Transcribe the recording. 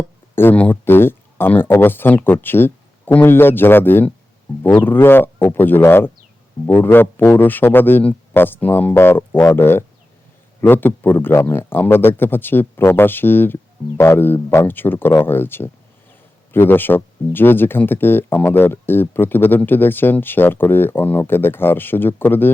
এই মুহূর্তে আমি অবস্থান করছি কুমিল্লা জেলাধীন বরুড়া উপজেলার বরুড়া পৌরসভাধীন ৫ নম্বর ওয়ার্ডে লতিফপুর গ্রামে। আমরা দেখতে পাচ্ছি প্রবাসীর বাড়ি ভাঙচুর করা হয়েছে। প্রিয় দর্শক, যে যেখান থেকে আমাদের এই প্রতিবেদনটি দেখছেন, শেয়ার করে অন্যকে দেখার সুযোগ করে দিন।